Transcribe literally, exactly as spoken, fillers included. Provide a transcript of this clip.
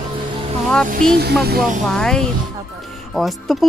Ah, pink magwa-white. O, ito pong